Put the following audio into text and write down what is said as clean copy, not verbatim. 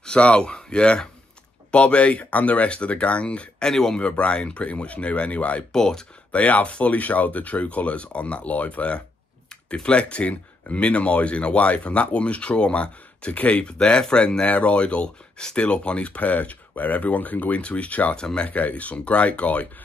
So, yeah, Bobby and the rest of the gang, anyone with a brain pretty much knew anyway, but they have fully showed the true colours on that live there. Deflecting and minimising away from that woman's trauma to keep their friend, their idol, still up on his perch where everyone can go into his chat and make out he's some great guy.